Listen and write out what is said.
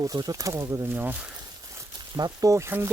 더 좋다고 하거든요. 맛도 향도.